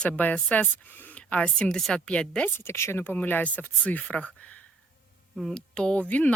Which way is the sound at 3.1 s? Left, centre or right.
Left.